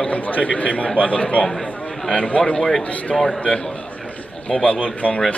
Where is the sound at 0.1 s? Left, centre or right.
Left.